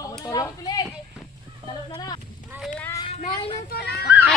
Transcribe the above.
Tulo.